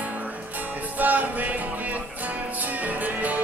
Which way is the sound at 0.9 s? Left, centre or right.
Right.